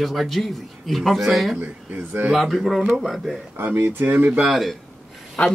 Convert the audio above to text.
Just like Jeezy. You know what I'm saying? Exactly. A lot of people don't know about that. I mean, tell me about it. I